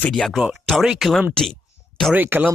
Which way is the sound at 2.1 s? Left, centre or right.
Right.